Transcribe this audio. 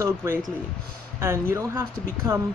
So greatly. And you don't have to become